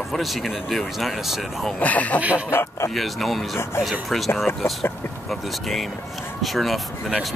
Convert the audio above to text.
What is he going to do? He's not going to sit at home. You know? You guys know him. He's a prisoner of this game. Sure enough, the next